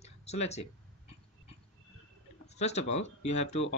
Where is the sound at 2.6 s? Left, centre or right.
Centre.